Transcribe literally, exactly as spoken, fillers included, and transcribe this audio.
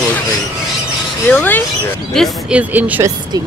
Really? Yeah. This is interesting.